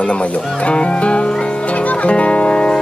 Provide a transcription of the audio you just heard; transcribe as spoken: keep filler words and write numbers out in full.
那么勇敢。